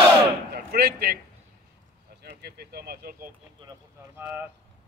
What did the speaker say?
Al frente, al señor jefe de Estado Mayor Conjunto de las Fuerzas Armadas.